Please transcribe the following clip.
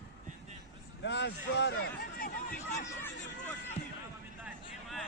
Да, здорово.